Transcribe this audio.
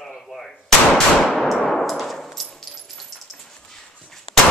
Out of line.